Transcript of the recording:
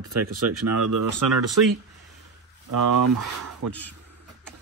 To take a section out of the center of the seat, which